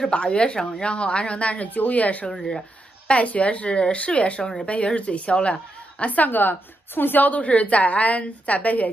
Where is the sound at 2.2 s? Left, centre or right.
Centre.